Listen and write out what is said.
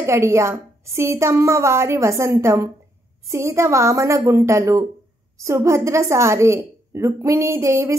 గడియ, సీతమ్మవారి వసంతం, సీతవామన గుంటలు, సుభద్రసారే, రుక్మిణీదేవి.